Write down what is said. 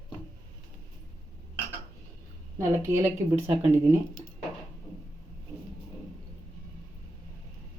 4 ಏಲಕ್ಕಿ ಬಿಡ್ಸಾಕೊಂಡಿದ್ದೀನಿ.